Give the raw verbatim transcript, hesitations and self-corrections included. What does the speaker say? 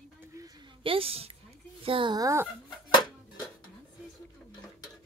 よし。じゃあ。